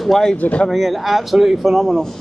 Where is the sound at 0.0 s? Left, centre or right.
Centre.